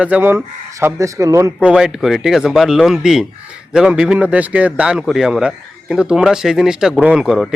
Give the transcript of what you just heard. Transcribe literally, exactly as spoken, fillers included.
যেমন সব দেশকে লোন প্রোভাইড করি, ঠিক আছে, বা লোন দিই, যেমন বিভিন্ন দেশকে দান করি আমরা, কিন্তু তোমরা সেই জিনিসটা গ্রহণ করো।